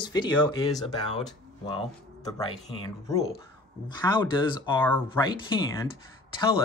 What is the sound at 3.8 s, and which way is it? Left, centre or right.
Speech, centre.